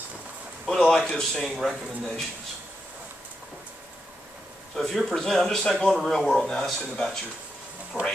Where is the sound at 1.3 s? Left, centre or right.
Centre.